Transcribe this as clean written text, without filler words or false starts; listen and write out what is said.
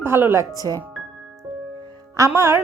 ভালো লাগছে। আমার।